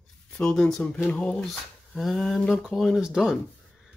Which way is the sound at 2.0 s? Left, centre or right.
Centre.